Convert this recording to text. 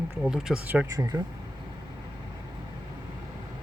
Oldukça sıcak çünkü.